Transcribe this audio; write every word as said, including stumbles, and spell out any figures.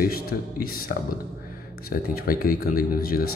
Sexta e sábado, certo? A gente vai clicando aí nos dias da